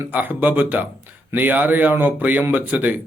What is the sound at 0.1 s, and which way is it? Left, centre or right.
A man's voice, right.